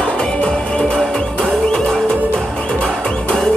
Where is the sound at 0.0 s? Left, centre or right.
Centre.